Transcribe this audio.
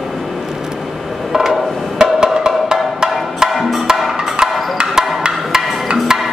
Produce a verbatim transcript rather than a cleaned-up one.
(no speech)